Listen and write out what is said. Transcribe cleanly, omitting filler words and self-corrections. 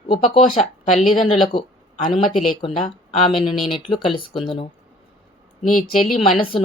ఉపకోశ తల్లిదండ్రులకు అనుమతి లేకుండా ఆమెను నేనెట్లు కలుసుకుందును? నీ చెల్లి మనసును.